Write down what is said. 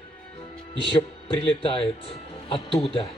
Еще прилетает оттуда.